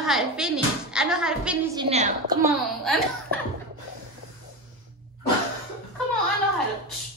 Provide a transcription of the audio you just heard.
How to finish. I know how to finish you now. Come on. Come on, I know how to.